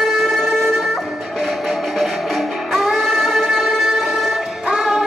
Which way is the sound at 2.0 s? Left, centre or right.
Centre.